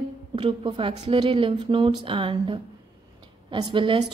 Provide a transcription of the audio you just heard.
Group of axillary lymph nodes and as well as